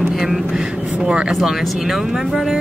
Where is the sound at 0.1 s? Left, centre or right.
Centre.